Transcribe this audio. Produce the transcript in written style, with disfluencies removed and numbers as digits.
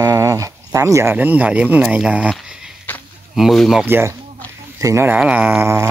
8 giờ đến thời điểm này là 11 giờ thì nó đã là.